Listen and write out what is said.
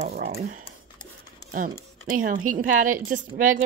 Wrong. Anyhow, heat and pat it, just regular.